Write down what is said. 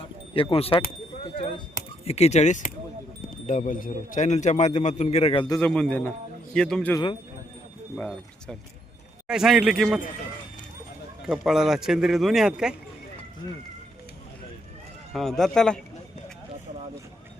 59 41 00. चॅनलच्या माध्यमातून गिरायकाला तर जमवून देणार. हे तुमच्यासोबत. बरं, चालते. काय सांगितली किंमत? कपाळाला चंद्री दोन्ही हात काय? हां, दाताला?